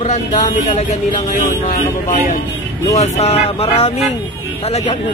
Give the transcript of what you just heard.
Sobrang dami talaga nila ngayon, mga kababayan. Luwas sa maraming talagang.